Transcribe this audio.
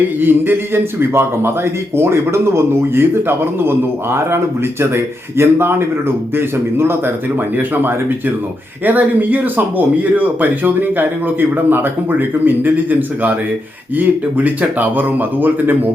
ഈ ഇന്റലിജൻസ് വിഭാഗം, അതായത് ഈ കോൾ എവിടെ നിന്ന് വന്നു, ഏത് ടവറിന്ന് വന്നു, ആരാണ് വിളിച്ചത്, എന്താണ് ഇവരുടെ ഉദ്ദേശം എന്നുള്ള തരത്തിലും അന്വേഷണം ആരംഭിച്ചിരുന്നു. ഏതായാലും ഈ ഒരു സംഭവം, ഈ ഒരു പരിശോധനയും കാര്യങ്ങളൊക്കെ ഇവിടെ നടക്കുമ്പോഴേക്കും ഇന്റലിജൻസുകാരെ ഈ വിളിച്ച ടവറും അതുപോലെ തന്നെ